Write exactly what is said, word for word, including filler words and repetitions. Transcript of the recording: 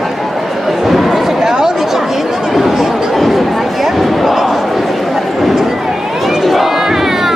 Sentado, ni comiendo, ni bebiendo, ni.